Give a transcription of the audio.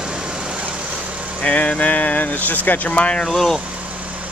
And then it's just got your minor little